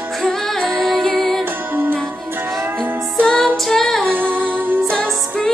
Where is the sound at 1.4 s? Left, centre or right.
Right.